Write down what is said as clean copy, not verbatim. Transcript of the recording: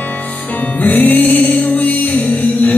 Oui.